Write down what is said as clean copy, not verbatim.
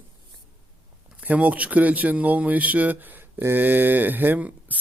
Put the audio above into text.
Hem okçu kraliçenin olmayışı hem